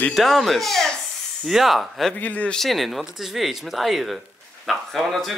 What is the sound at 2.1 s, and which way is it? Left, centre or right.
Speech, centre.